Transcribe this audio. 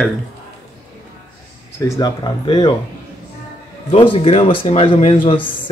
Não sei se dá pra ver, ó. 12 gramas tem mais ou menos umas